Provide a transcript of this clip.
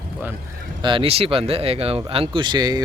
ನಿಶಿ ಪಂದ್ ಅಂಕುಶ್.